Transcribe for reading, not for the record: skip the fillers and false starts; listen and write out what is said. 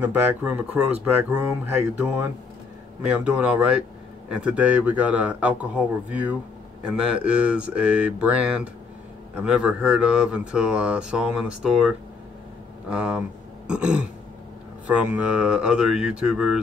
The back room of Crow's Backroom. How you doing? Me, I'm doing all right. And today we got an alcohol review, and that is a brand I've never heard of until I saw them in the store. From the other YouTubers.